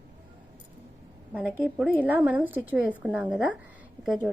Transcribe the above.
మనకి ఇప్పుడు ఇలా మనం స్టిచ్ వేసుకున్నాం కదా, ఇక్కడ.